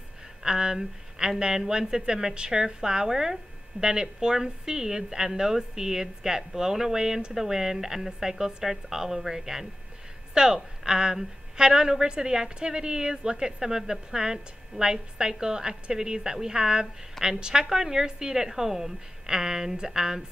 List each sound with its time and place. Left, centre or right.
0.4 s a woman's voice: centre